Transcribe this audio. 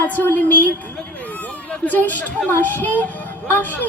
কাজল মেঘ জ্যৈষ্ঠ মাসে আসে।